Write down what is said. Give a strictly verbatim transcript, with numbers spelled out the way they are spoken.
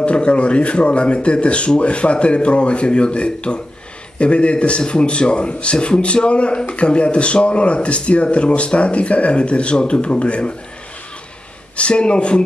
Altro calorifero, la mettete su e fate le prove che vi ho detto e vedete se funziona. Se funziona, cambiate solo la testina termostatica e avete risolto il problema. Se non funziona,